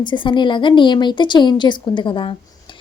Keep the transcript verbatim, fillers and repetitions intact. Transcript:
అని ఇలాగా నేమ్ అయితే చేంజ్ చేసుకుంది కదా.